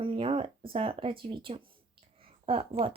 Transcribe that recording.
Поміняла заради відео. Вот.